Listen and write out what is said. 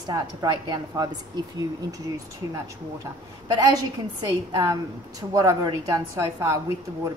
Start to break down the fibres if you introduce too much water. But as you can see, to what I've already done so far with the water.